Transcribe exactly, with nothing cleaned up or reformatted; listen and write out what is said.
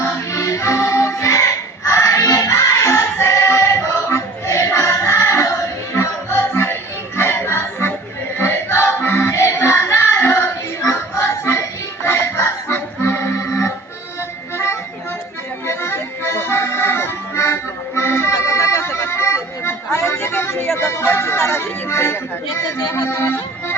Ale nie wiem, czy ja do Łodzi na razie nie chcę jechać. Nie chcecie jechać na razie?